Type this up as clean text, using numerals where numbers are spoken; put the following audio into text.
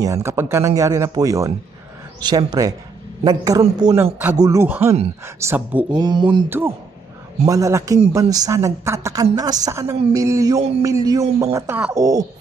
Yan, kapag ka nangyari na po yon, syempre, nagkaroon po ng kaguluhan sa buong mundo. Malalaking bansa nagtataka nasaan ang milyong-milyong mga tao.